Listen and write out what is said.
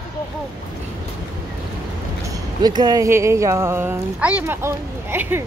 Look at her hair, y'all. I get my own hair.